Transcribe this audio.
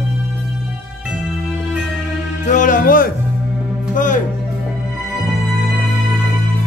最后两位，对。